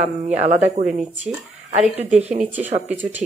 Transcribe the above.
আমি আলাদা করে নিচ্ছি আর একটু দেখে নিচ্ছি সব কিছু ঠিক।